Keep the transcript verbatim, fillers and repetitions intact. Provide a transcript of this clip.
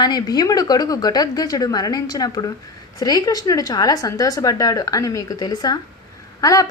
కానీ భీముడు కొడుకు ఘటోత్కచుడు మరణించినప్పుడు శ్రీకృష్ణుడు చాలా సంతోషపడ్డాడు అని మీకు తెలుసా? అలా.